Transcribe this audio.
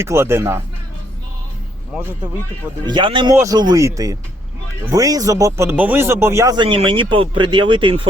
Викладена. Можете вийти, подивитися. Я не можу вийти. Бо ви зобов'язані мені пред'явити інформацію.